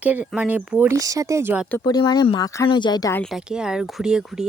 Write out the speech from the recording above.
মানে বড়ির সাথে যত পরিমাণে মাখানো যায় ডালটাকে আর ঘুরিয়ে ঘুরিয়ে।